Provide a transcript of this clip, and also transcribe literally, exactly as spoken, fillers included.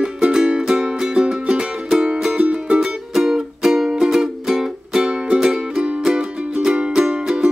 (no speech)